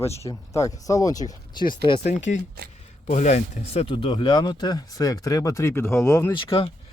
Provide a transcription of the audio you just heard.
Так, салончик чистесенький. Погляньте, все тут доглянуте, все як треба, три підголовничка.